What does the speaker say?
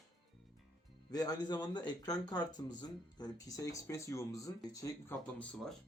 Ve aynı zamanda ekran kartımızın, yani PCI Express yuvamızın çelik bir kaplaması var.